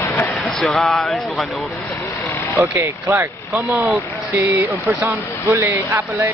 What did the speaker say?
Sera un jour en Europe. Ok, Clark, comment si une personne voulait appeler?